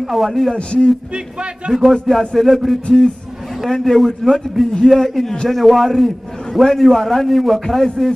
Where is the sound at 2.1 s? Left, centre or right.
Centre.